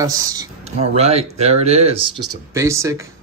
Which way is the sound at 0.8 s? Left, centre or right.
Right.